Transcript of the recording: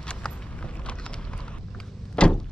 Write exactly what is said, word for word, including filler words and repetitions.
(no speech)